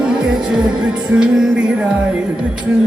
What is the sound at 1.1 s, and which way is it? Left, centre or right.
Music, centre.